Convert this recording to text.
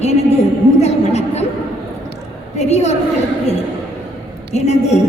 எனது முதல் வணக்கம். பெரியோர்களுக்கு எனது